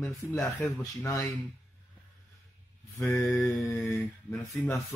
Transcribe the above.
מנסים להיאחז בשיניים ומנסים לעשות.